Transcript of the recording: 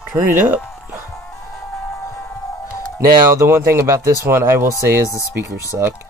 Turn it up. Now, the one thing about this one I will say is the speakers suck.